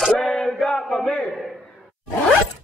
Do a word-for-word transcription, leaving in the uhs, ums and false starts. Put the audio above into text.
Welga kami!